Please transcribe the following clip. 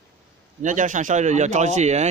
Nyob cov sab sab yog tso zis.